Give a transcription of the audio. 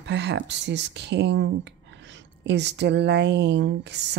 Perhaps this king is delaying